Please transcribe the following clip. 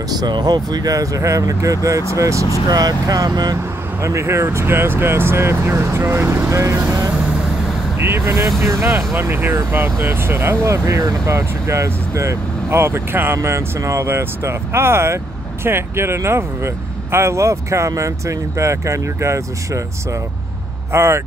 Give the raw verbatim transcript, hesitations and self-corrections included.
So hopefully you guys are having a good day today. Subscribe, comment. Let me hear what you guys got to say if you're enjoying your day or not. Even if you're not, let me hear about that shit. I love hearing about your guys' day, all the comments and all that stuff. I can't get enough of it. I love commenting back on your guys' shit. So, all right.